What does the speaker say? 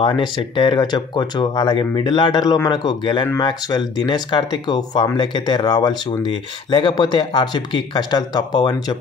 బాగానే సెట్ అయ్యారుగా చెప్పుకోవచ్చు. అలాగే మిడిల్ ఆర్డర్లో మనకు గెలన్ మ్యాక్స్వెల్, దినేష్ కార్తిక్ ఫామ్లోకి అయితే రావాల్సి ఉంది. లేకపోతే ఆర్సీబీకి కష్టాలు తప్పవని.